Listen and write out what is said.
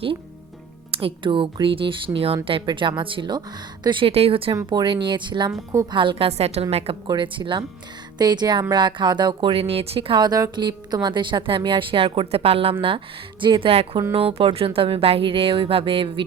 কি, একটু গ্রিনিশ নিয়ন টাইপের জামা ছিল, তো সেটাই হচ্ছে আমি পরে নিয়েছিলাম। খুব হালকা স্যাটেল মেকআপ করেছিলাম। তো এই যে আমরা খাওয়া দাওয়া করে নিয়েছি। খাওয়া দাওয়ার ক্লিপ তোমাদের সাথে আমি আর শেয়ার করতে পারলাম না, যেহেতু এখনও পর্যন্ত আমি বাহিরে ওইভাবে।